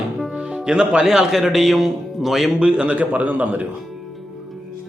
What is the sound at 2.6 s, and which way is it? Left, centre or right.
Speech, right.